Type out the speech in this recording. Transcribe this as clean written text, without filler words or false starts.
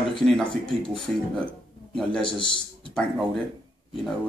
Looking in, I think people think that, you know, Les has bankrolled it, you know.